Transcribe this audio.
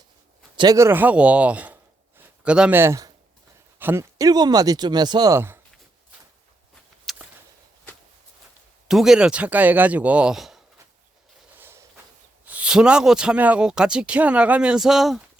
제거를 하고, 그 다음에 한 7마디쯤에서 두 개를 착가해 가지고 순하고 참외하고 같이 키워나가면서.